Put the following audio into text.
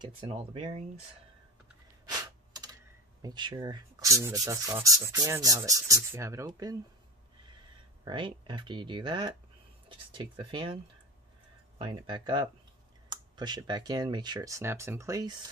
Gets in all the bearings. Make sure clean the dust off the fan now that since you have it open. Right, after you do that, just take the fan, line it back up, push it back in, make sure it snaps in place.